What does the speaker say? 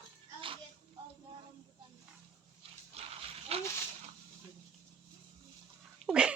I'll get all the rambutan.